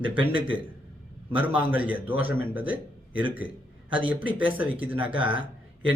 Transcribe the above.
இந்த பெண்ணுக்கு மருமாங்கல்ய தோஷம் என்பது இருக்குது. அது எப்படி பேச வைக்குதுனாக்கா, என்